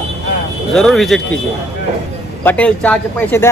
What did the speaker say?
जरूर विजिट कीजिए. पटेल, चहाचे पैसे द्या.